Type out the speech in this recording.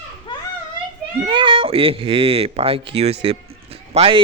এ হে, পায়ে কি হয়েছে? পায়ে।